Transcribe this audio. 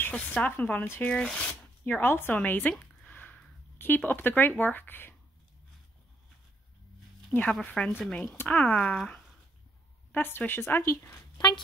Trust staff and volunteers, you're also amazing. Keep up the great work. You have a friend in me. Ah, best wishes, Aggie. Thank